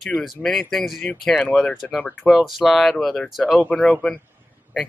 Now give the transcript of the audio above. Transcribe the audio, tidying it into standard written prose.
To as many things as you can, whether it's a number 12 slide, whether it's an open roping, and